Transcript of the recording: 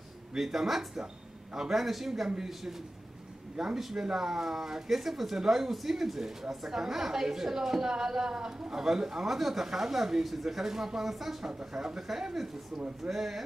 והתאמצת. הרבה אנשים גם בשביל הכסף הזה לא היו עושים את זה, הסכנה. שם את החיים שלו על. אבל אמרתי לו, אתה חייב להבין שזה חלק מהפרנסה שלך, אתה חייב לחייב את זה, זאת אומרת, זה.